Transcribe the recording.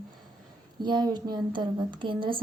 या योजनेअंतर्गत केंद्र.